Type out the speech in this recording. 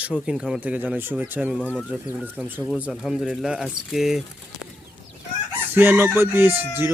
শৌখিন খামার থেকে জানাই শুভেচ্ছা। আমি মোহাম্মদ রফিকুল ইসলাম সবুজ। আলহামদুলিল্লাহ, আজকে 96 পিস 0।